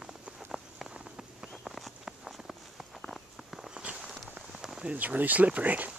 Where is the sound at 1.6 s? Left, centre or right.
Centre.